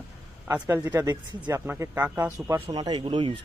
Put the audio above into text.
আজকাল যেটা দেখছি যে আপনাকে কাকা, সুপার সোনাটা এগুলো ইউজ।